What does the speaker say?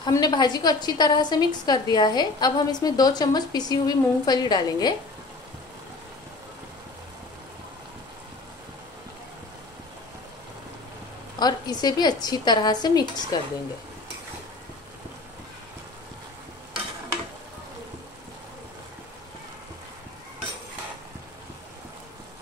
हमने भाजी को अच्छी तरह से मिक्स कर दिया है। अब हम इसमें 2 चम्मच पिसी हुई मूंगफली डालेंगे। और इसे भी अच्छी तरह से मिक्स कर देंगे।